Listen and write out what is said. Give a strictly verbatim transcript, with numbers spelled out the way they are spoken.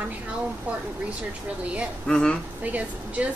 On how important research really is. Mm-hmm. Because just